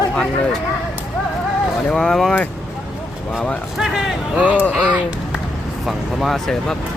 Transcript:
2,000เลย มาเนี่ยมามาไง มามา เออเออ ฝั่งพม่าเสิร์ฟครับ